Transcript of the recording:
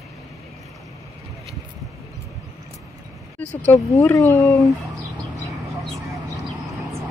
Suka burung.